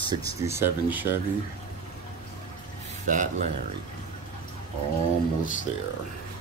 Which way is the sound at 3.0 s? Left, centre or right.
Right.